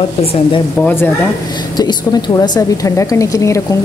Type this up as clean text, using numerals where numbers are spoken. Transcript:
पसंद है, बहुत ज़्यादा। तो इसको मैं थोड़ा सा अभी ठंडा करने के लिए रखूँगी।